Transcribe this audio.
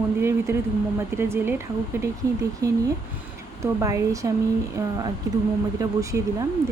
মন্দিরের ভিতরে ধূপ মোমবাতিটা জ্বেলে ঠাকুরকে দেখিয়ে দেখিয়ে নিয়ে তো বাইরে এসে আমি আর কি ধূপ মোমবাতিটা বসিয়ে দিলাম।